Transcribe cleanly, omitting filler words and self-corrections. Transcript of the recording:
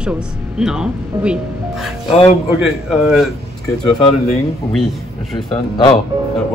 Chose. Non. Oui. Ok, tu vas faire une ligne. Oui, je vais faire. Oh!